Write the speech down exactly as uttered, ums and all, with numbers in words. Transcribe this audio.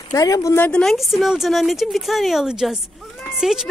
Meryem, bunlardan hangisini alacaksın anneciğim? Bir tane alacağız. Seç.